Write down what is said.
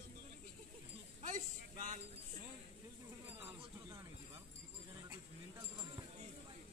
Mental.